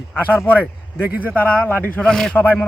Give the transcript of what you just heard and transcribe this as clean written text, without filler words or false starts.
আসার পরে দেখি যে তারা লাঠি সোটা নিয়ে সবাই।